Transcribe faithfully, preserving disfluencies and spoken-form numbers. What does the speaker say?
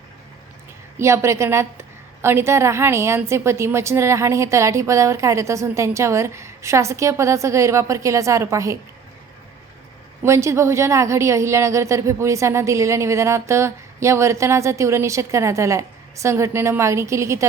या प्रकरणात अनिता रहाणे यांचे पती मच्छिंद्र रहाणे हे तलाठी पदावर कार्यरत असून त्यांच्यावर शासकीय पदाचा गैरवापर केल्याचा आरोप आहे. वंचित बहुजन आघाडी अहिल्यानगरतर्फे पोलिसांना दिलेल्या निवेदनात या वर्तनाचा तीव्र निषेध करण्यात आला आहे. संघटनेनं मागणी केली की.